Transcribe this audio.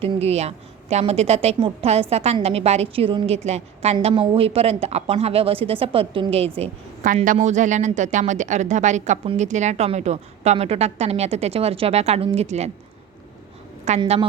घेऊया. त्यामध्ये आता एक मोठा असा कांदा मी बारीक चिरून घेतला आहे. कांदा मऊ होईपर्यंत आपण हा व्यवस्थित असा परतून घ्यायचा आहे. कांदा मऊ झाल्यानंतर त्यामध्ये अर्धा बारीक कापून घेतलेला टोमॅटो टाकताना मी आता त्याच्या वरच्या उभ्या काढून घेतल्यात. कांदा मऊ.